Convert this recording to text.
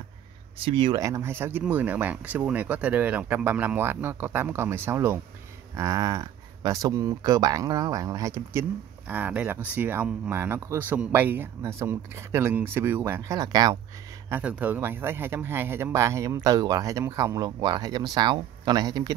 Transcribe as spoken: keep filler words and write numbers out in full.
xê pê u là E năm hai sáu chín mươi nữa các bạn. xê pê u này có tê đê là một trăm ba mươi lăm oát, nó có tám con mười sáu luồng. À, và xung cơ bản của nó các bạn là hai chấm chín. À, đây là con xê pê u mà nó có cái xung bay á, xung khắc trên lưng xê pê u của bạn khá là cao. À, thường thường các bạn sẽ thấy hai chấm hai, hai chấm ba, hai chấm tư hoặc là hai chấm không luôn, hoặc là hai chấm sáu. Con này hai chấm chín.